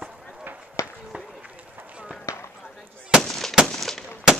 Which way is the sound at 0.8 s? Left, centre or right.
Left.